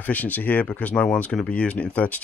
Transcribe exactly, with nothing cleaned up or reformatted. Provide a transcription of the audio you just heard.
Efficiency here because no one's gonna be using it in thirty.